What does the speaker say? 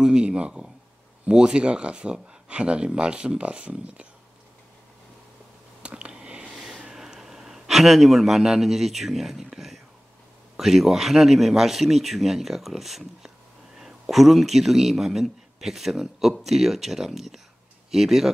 구름이 임하고 모세가 가서 하나님 말씀 받습니다. 하나님을 만나는 일이 중요하니까요. 그리고 하나님의 말씀이 중요하니까 그렇습니다. 구름 기둥이 임하면 백성은 엎드려 절합니다. 예배가.